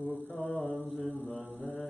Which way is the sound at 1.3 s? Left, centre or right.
Left.